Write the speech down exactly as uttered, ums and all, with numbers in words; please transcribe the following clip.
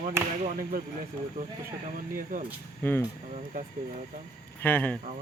আমার এর আগে অনেকবার বলেছে যে তোর তোর সাথে আমার নিয়ে চল, হুম আমি আমি কাজ করে বেড়াতাম। হ্যাঁ হ্যাঁ। আমার।